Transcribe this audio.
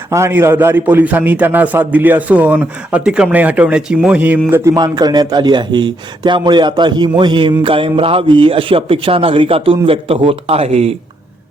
आणि रहदारी पोलिसांनी त्यांना साथ दिली असून अतिक्रमणे हटवण्याची मोहीम गतिमान करण्यात आली आहे. त्यामुळे आता ही मोहीम कायम राहावी अशी अपेक्षा नागरिकातून व्यक्त होत आहे.